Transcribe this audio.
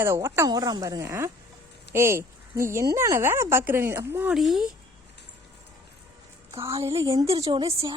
அதை ஓட்டம் ஓடுறான் பாருங்க. ஏய், நீ என்னென்ன வேலை பார்க்குற நீ? அம்மாடி, காலையில் எந்திரிச்ச உடனே.